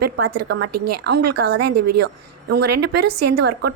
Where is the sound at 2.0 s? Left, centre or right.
Right.